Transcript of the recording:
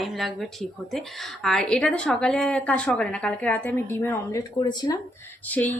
লাগবে ঠিক হতে। আর এটাতে সকালে না, কালকে রাতে আমি ডিমের অমলেট করেছিলাম, সেই।